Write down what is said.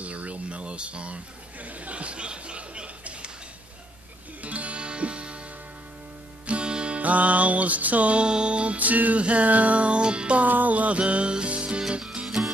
Is a real mellow song. I was told to help all others.